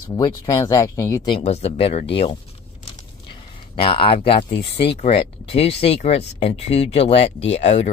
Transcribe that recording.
Which transaction you think was the better deal. Now, I've got the secret, 2 secrets and 2 Gillette deodorants.